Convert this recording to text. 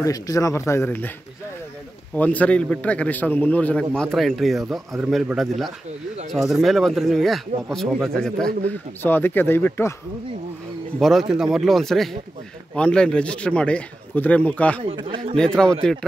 ನೋಡಿ ಎಷ್ಟು ಜನ ಬರ್ತಾ ಇದ್ದಾರೆ ಇಲ್ಲಿ. ಒಂದು ಸರಿ ಇಲ್ಲಿ ಬಿಟ್ಟರೆ ಕನಿಷ್ಠ ಒಂದು 300 ಜನಕ್ಕೆ ಮಾತ್ರ ಎಂಟ್ರಿ ಇರೋದು, ಅದ್ರ ಮೇಲೆ ಬಿಡೋದಿಲ್ಲ. ಸೊ ಅದ್ರ ಮೇಲೆ ಬಂದರೆ ನಿಮಗೆ ವಾಪಸ್ ಹೋಗಬೇಕಾಗತ್ತೆ. ಸೊ ಅದಕ್ಕೆ ದಯವಿಟ್ಟು ಬರೋದಕ್ಕಿಂತ ಮೊದಲು ಒಂದು ಸರಿ ಆನ್ಲೈನ್ ರಿಜಿಸ್ಟರ್ ಮಾಡಿ. ಕುದುರೆಮುಖ ನೇತ್ರಾವತಿ.